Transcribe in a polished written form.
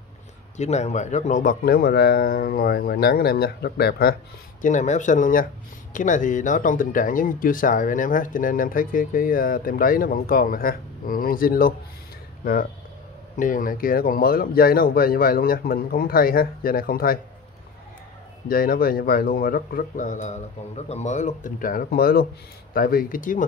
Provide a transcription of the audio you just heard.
Chiếc này cũng vậy, rất nổi bật nếu mà ra ngoài ngoài nắng anh em nha, rất đẹp ha. Chiếc này máy option luôn nha. Chiếc này thì nó trong tình trạng giống như chưa xài vậy anh em ha, cho nên em thấy cái tem đáy nó vẫn còn nè ha, nguyên zin luôn. Đó. Niềng này kia nó còn mới lắm, dây nó cũng về như vậy luôn nha, mình không thay ha, dây này không thay, dây nó về như vậy luôn và rất rất là còn rất là mới luôn, tình trạng rất mới luôn. Tại vì cái chiếc mà.